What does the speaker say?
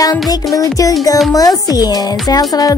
Cantik, lucu, gemesin. Sehat selalu.